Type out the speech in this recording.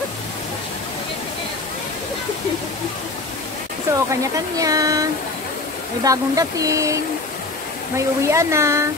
So, kanya-kanya. May bagong dating. May uwian na.